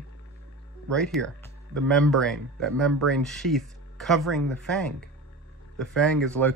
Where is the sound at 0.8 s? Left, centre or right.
Centre.